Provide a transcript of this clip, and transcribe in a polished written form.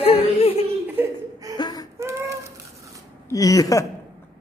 Iya.